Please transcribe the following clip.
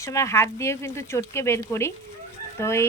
সময় হাত দিয়েও কিন্তু চটকে বের করি। তো এই।